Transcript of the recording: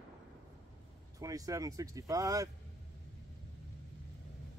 2765.